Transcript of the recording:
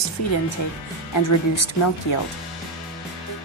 Feed intake and reduced milk yield.